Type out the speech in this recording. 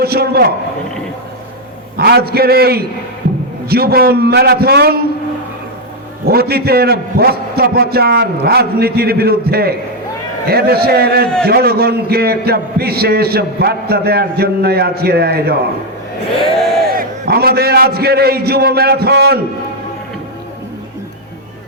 শুনব। আজকের এই যুব ম্যারাথন অতীতের বস্তা পচার রাজনীতির বিরুদ্ধে এদেশের জনগণকে একটা বিশেষ বার্তা দেওয়ার জন্য আজকের আয়োজন। আমাদের আজকের এই যুব ম্যারাথন।